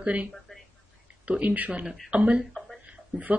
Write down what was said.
करें तो इंशाअल्लाह अमल।